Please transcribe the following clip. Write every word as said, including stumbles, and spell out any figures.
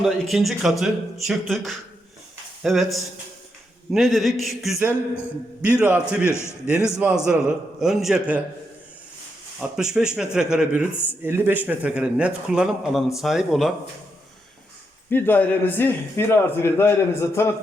İkinci katı çıktık. Evet. Ne dedik? Güzel bir artı bir deniz manzaralı ön cephe, altmış beş metrekare brüt, elli beş metrekare net kullanım alanı sahip olan bir dairemizi, bir artı bir dairemizi tanıtmak.